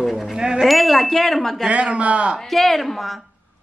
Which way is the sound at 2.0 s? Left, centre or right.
Right.